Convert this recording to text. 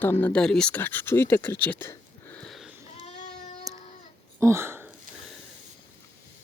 Там на дереві скачу. Чуєте, кричить. О.